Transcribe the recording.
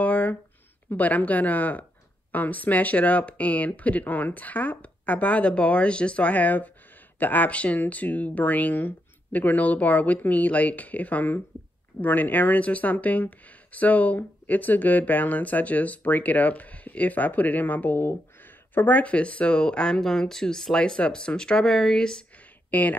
Bar, but I'm gonna smash it up and put it on top. I buy the bars just so I have the option to bring the granola bar with me, like if I'm running errands or something. So it's a good balance. I just break it up if I put it in my bowl for breakfast. So I'm going to slice up some strawberries, and